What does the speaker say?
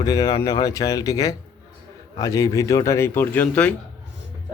রান্নাঘরের চ্যানেলটিকে। আজ এই ভিডিওটার এই পর্যন্তই।